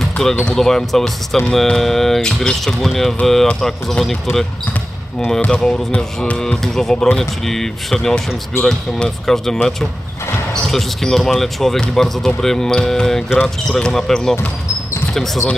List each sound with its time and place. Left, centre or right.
0.2 s speech: centre
5.5 s speech: centre